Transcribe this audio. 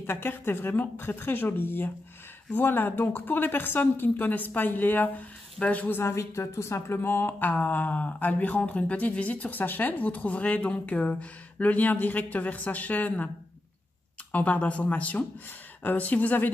Ta carte est vraiment très très jolie. Voilà, donc pour les personnes qui ne connaissent pas Iléa, je vous invite tout simplement à lui rendre une petite visite sur sa chaîne. Vous trouverez donc le lien direct vers sa chaîne en barre d'informations. Si vous avez